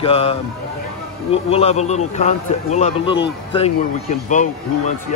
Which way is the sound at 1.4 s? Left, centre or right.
Centre.